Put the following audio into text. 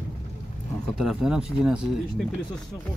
Orqa tarafdan ham сиденья si. Eshikning пылесос ini.